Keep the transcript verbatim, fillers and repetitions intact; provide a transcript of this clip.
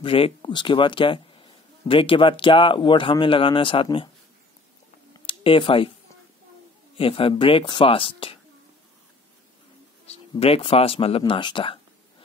Break, उसके बाद क्या है? ब्रेक के बाद क्या वर्ड हमें लगाना है साथ में? F I F I breakfast. Breakfast मतलब नाश्ता।